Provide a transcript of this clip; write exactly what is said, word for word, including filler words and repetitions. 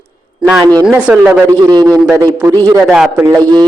நான் என்ன சொல்ல வருகிறேன் என்பதை புரிகிறதா பிள்ளையே?